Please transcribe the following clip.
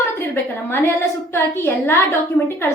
ಹತ್ರ ಇರ್ಬೇಕಲ್ಲ, ಮನೆಯೆಲ್ಲ ಸುಟ್ಟು ಹಾಕಿ ಎಲ್ಲಾ ಡಾಕ್ಯುಮೆಂಟ್.